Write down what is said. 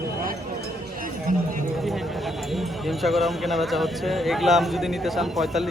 হিমসাগর আম কেনা বেচা হচ্ছে। এগুলা আম যদি নিতে চান 45।